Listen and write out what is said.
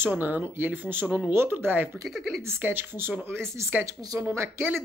Funcionando e ele funcionou no outro drive. Por que que aquele disquete que funcionou, esse disquete funcionou naquele